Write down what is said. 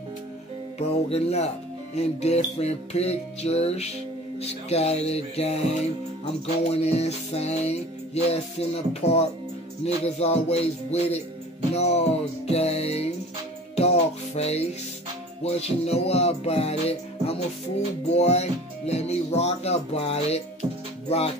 Broken up in different pictures. Scattered game, I'm going insane. Yes, in the park, niggas always with it. No game, dog face. What you know about it? I'm a fool boy, let me rock about it. Rock.